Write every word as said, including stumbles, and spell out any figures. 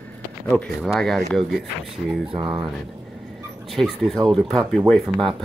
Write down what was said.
Okay, well, I gotta go get some shoes on and chase this older puppy away from my puppy.